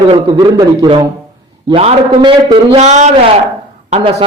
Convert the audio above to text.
விருந்தளிக்கிறோம். யாருக்குமே தெரியாத அந்த.